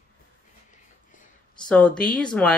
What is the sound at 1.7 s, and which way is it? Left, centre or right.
Speech, centre.